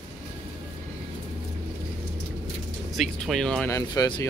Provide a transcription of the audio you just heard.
Seats 29 and 30